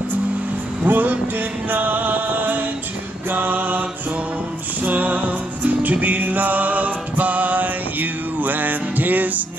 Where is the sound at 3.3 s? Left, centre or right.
Right.